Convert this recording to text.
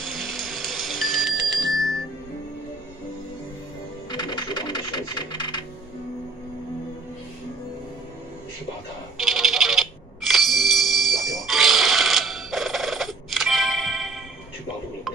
我是他们的设计，是怕他打电话给我，去暴露了。